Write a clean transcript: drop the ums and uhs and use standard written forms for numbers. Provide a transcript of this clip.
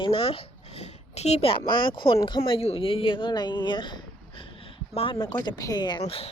นะ ที่แบบว่าคนเข้ามาอยู่เยอะๆอะไรอย่างเงี้ย บ้านมันก็จะแพง